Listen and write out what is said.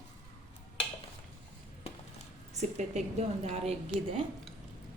ಸಿಪ್ಪೆ ತೆಗೆದು ಒಂದು 6 ಎಗ್ಗಿದೆ.